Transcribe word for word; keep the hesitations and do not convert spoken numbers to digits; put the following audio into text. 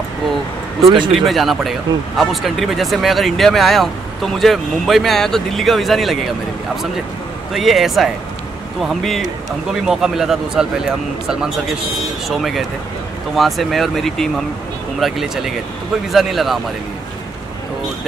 आपको उस कंट्री में जाना पड़ेगा। आप उस कंट्री में, जैसे मैं अगर इंडिया में आया हूँ तो मुझे मुंबई में आया तो दिल्ली का वीज़ा नहीं लगेगा मेरे लिए, आप समझे? तो ये ऐसा है। तो हम भी हमको भी मौका मिला था दो साल पहले, हम सलमान सर के शो में गए थे, तो वहाँ से मैं और मेरी टीम हम उमरा के लिए चले गए थे, तो कोई वीज़ा नहीं लगा हमारे लिए। तो।